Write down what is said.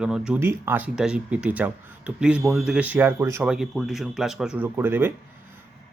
কেন, যদি 80-তে 80 পেতে চাও। তো প্লিজ বন্ধুদেরকে শেয়ার করে সবাইকে ফুল টিউশন ক্লাস করার সুযোগ করে দেবে।